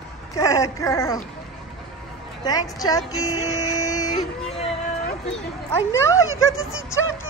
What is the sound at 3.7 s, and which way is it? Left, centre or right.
Music, centre.